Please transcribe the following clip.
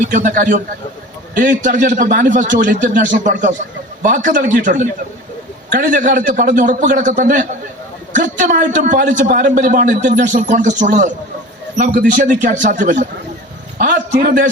കാര്യം ഈ തെരഞ്ഞെടുപ്പ് മാനിഫെസ്റ്റോയിൽ ഇന്ത്യൻ നാഷണൽ കോൺഗ്രസ് വാക്ക് നൽകിയിട്ടുണ്ട്. കഴിഞ്ഞ കാലത്ത് പറഞ്ഞ ഉറപ്പുകളൊക്കെ തന്നെ കൃത്യമായിട്ടും പാലിച്ച പാരമ്പര്യമാണ് ഇന്ത്യൻ നാഷണൽ കോൺഗ്രസ് ഉള്ളത്. നമുക്ക് നിഷേധിക്കാൻ സാധ്യമല്ല. ആ തീരദേശ.